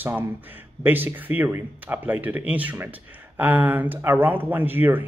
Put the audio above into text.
Some basic theory applied to the instrument. And around 1 year